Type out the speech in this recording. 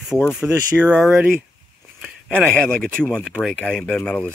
4 for this year already. And I had like a 2-month break. I ain't been metal.